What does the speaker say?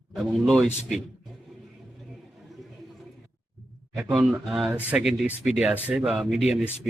এবং low speed. এখন second স্পিডে আছে বা মিডিয়াম স্পিড।